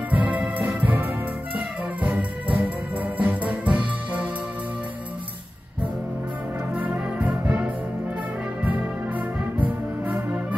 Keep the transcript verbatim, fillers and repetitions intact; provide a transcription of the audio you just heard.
(no speech)